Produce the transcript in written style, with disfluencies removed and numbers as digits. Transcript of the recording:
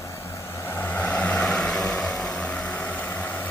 (no speech)